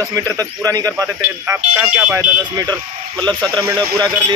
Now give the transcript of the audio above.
10 metre तक पूरा नहीं कर पाते थे। आपका क्या फ़ायदा 10 मीटर, मतलब 17 मिनट में पूरा कर लिए।